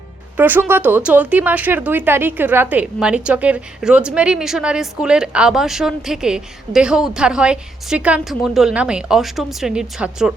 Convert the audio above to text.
প্রসঙ্গত, চলতি মাসের 2 তারিখ রাতে মানিকচকের রোজমেরি মিশনারি স্কুলের আবাসন থেকে দেহ উদ্ধার হয় শ্রীকান্ত মণ্ডল নামে অষ্টম শ্রেণীর ছাত্র।